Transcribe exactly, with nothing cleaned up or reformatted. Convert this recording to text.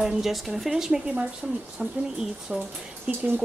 I'm just gonna finish making Mark some something to eat so he can go.